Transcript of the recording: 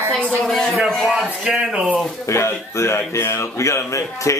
You got Bob's candle. We got the candle. We got a mint cake.